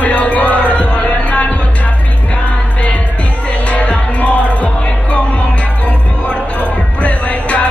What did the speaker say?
Lo gordo, los narcotraficantes, dice le dan morbo, es como me comporto. Prueba el.